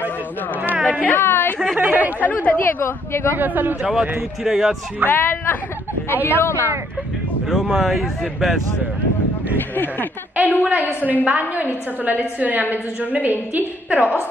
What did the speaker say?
Hi. Saluta Diego. Diego, saluta. Ciao a tutti ragazzi. Bella. È di Roma. Roma is the best. È l'una, io sono in bagno, ho iniziato la lezione a mezzogiorno e 20, però ho